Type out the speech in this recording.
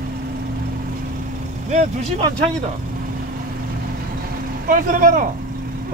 내 2시 반착이다. 빨리 들어가라.